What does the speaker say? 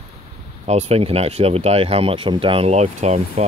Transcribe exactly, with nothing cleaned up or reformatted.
I was thinking actually the other day how much I'm down lifetime.